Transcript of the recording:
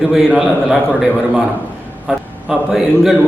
கிருபையினால் அந்த லாக்கருடைய வருமானம். அப்போ எங்கள்.